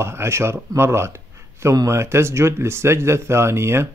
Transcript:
10 مرات، ثم تسجد للسجدة الثانية.